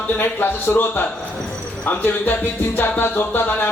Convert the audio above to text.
आमचे night classes सुरू होतात. आमचे विद्यार्थी 3-4 तास झोपतात आणि.